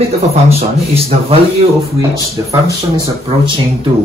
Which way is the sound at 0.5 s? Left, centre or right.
Right.